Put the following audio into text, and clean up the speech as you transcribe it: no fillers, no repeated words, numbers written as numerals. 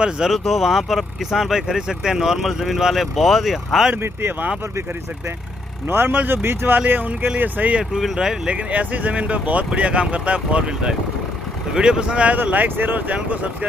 पर ज़रूरत हो वहाँ पर किसान भाई खरीद सकते हैं। नॉर्मल ज़मीन वाले, बहुत ही हार्ड मिट्टी है वहाँ पर भी खरीद सकते हैं। नॉर्मल जो बीच वाले है उनके लिए सही है two wheel drive, लेकिन ऐसी ज़मीन पर बहुत बढ़िया काम करता है four wheel drive. तो वीडियो पसंद आया तो लाइक, शेयर और चैनल को सब्सक्राइब।